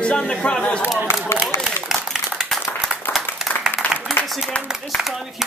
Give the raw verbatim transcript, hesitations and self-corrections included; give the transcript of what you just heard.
And the crowd goes wild with applause. We'll do this again, but this time if you